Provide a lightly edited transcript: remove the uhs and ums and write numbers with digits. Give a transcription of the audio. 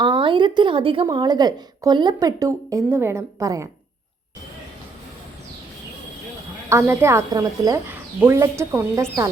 1000-ലധികം ആളുകൾ കൊല്ലപ്പെട്ടു എന്ന് വേണം പറയാൻ. അന്നത്തെ ആക്രമണത്തിൽ ബുള്ളറ്റ് കൊണ്ട സ്ഥലം.